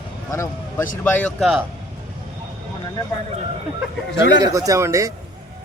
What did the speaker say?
మనం బషీర్ బాయ్ యొక్క షాప్ దగ్గరికి వచ్చామండి.